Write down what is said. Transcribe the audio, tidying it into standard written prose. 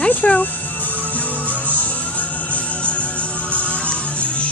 Nitro.